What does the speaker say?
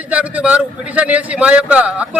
జాగృతి వారు పిటిషన్ వేసి మా యొక్క హక్కు.